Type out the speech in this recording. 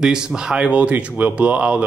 This high voltage will blow out the